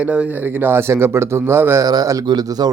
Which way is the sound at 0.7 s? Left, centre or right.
Right.